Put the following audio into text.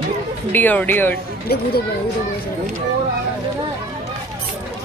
Deer, deer. देख उधर।